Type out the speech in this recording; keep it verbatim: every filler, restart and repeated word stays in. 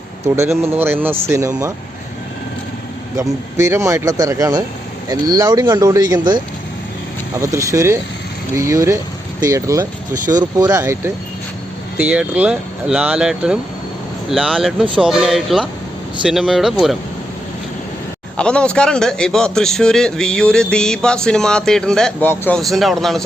തുടരുമെന്ന് പറയുന്ന സിനിമ ഗംഭീരമായിട്ടുള്ള തിരക്കാണ് എല്ലാവരും കണ്ടുകൊണ്ടിരിക്കുന്നത്. അപ്പോൾ തൃശ്ശൂർ വിയ്യൂർ തിയേറ്ററിൽ തൃശ്ശൂർ പൂരമായിട്ട് തിയേറ്ററിൽ ലാലേട്ടനും ലാലേട്ടനും ശോഭനയായിട്ടുള്ള സിനിമയുടെ പൂരം. അപ്പോൾ നമസ്കാരമുണ്ട്. ഇപ്പോൾ തൃശ്ശൂർ വിയ്യൂർ ദീപ സിനിമാ തിയേറ്ററിന്റെ ബോക്സ് ഓഫീസിന്റെ അവിടെ നിന്നാണ്.